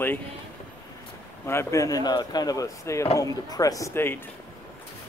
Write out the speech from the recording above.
When I've been in a kind of a stay-at-home depressed state.